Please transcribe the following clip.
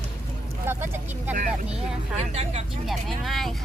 เราก็จะกินกันแบบนี้นะคะ กินแบบง่ายๆค่ะ